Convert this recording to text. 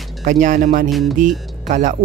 Kanya naman hindi.